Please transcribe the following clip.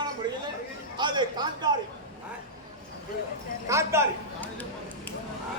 முறையில் அது காந்தாரி. காந்தாரி.